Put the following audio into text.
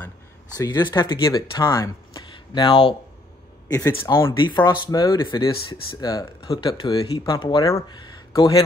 So you just have to give it time. Now, if it's on defrost mode, if it is hooked up to a heat pump or whatever, go ahead.